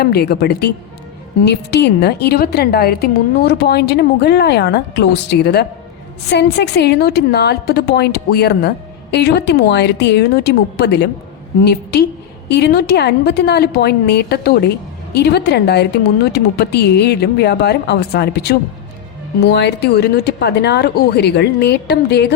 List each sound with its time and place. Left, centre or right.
0.0 s a woman's voice: left